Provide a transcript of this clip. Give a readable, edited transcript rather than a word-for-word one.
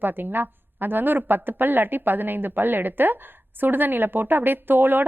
பார்த்தீங்களா, அது வந்து ஒரு 10 பல் இல்லாட்டி 15 பல் எடுத்து சுடுதண்ணியில் போட்டு அப்படியே தோலோடு.